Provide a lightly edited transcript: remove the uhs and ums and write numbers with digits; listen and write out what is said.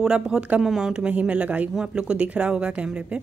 थोड़ा बहुत कम अमाउंट में ही मैं लगाई हूँ, आप लोग को दिख रहा होगा कैमरे पे।